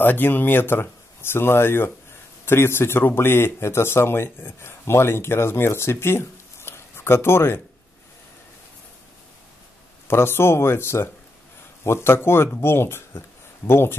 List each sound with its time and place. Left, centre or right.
0.0 s speech: left
10.0 s speech: left